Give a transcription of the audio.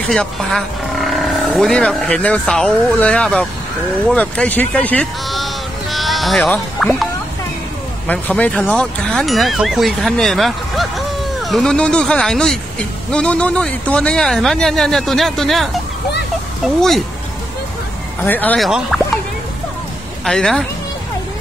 ขยับปาก โอ้นี่แบบเห็นไดโนเสาร์เลยอะแบบโอ้แบบใกล้ชิดใกล้ชิด อะไรเหรอ มันเขาไม่ทะเลาะกันนะเขาคุยกันเนี่ยเห็นไหม นู่นนู่นนู่นข้างหลังนู่นอีกนู่นนู่นนู่นอีกตัวนึงอะเห็นไหมเนี่ยเนี่ยเนี่ยตัวเนี้ยตัวเนี้ย อุ้ย อะไรอะไรเหรอ อะไรนะ